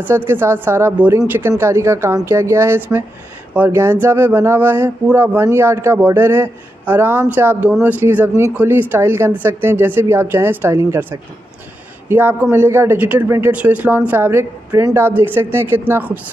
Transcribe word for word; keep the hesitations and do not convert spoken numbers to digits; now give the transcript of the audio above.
के साथ सारा बोरिंग चिकनकारी का काम किया गया है इसमें और गेंजा पे बना हुआ है। पूरा वन यार्ड का बॉर्डर है। आराम से आप दोनों स्लीव्स अपनी खुली स्टाइल कर सकते हैं, जैसे भी आप चाहें स्टाइलिंग कर सकते हैं। ये आपको मिलेगा digital printed Swiss lawn fabric। Print आप देख सकते हैं कितना खूबसूरत।